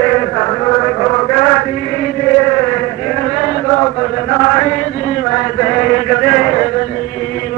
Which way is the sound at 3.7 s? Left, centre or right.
Left.